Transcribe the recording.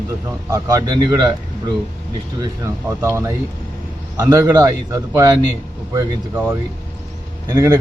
సంతోషం. ఆ కార్డులన్నీ కూడా ఇప్పుడు డిస్ట్రిబ్యూషన్ అవుతా ఉన్నాయి. అందరూ కూడా ఈ సదుపాయాన్ని ఉపయోగించుకోవాలి. ఎందుకంటే